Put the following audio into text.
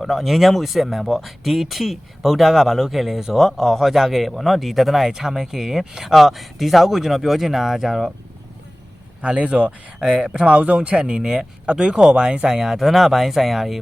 နော်ငြိမ်းချမ်းမှုအစစ်အမှန်ပေါ့။ဒီအထိဗုဒ္ဓကဘာလုပ်ခဲ့လဲဆိုတော့ဟောကြားခဲ့တယ်ပေါ့နော်ဒီဒသနာတွေချမှတ်ခဲ့တယ်အော်ဒီစာအုပ်ကိုကျွန်တော်ပြောချင်တာကကြတော့ဘာလဲဆိုတော့ပထမဦးဆုံးချက်အနေနဲ့အသွေးခေါ်ပိုင်းဆိုင်ရာဒသနာပိုင်းဆိုင်ရာတွေ။